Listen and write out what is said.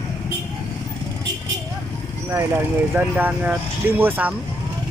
Này là người dân đang đi mua sắm.